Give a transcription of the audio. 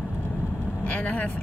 And I have